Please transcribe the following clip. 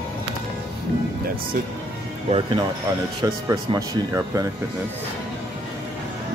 That's it. Working out on a chest press machine here at Planet Fitness.